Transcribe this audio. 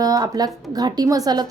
आपला घाटी मसाला.